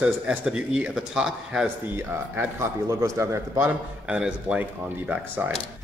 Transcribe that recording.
It says SWE at the top, has the AdCopy logos down there at the bottom, and then it's blank on the back side.